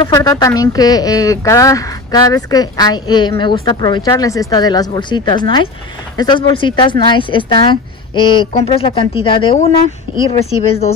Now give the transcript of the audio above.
Oferta también que cada vez que hay, me gusta aprovecharles esta de las bolsitas Nice. Estas bolsitas Nice están, compras la cantidad de una y recibes dos.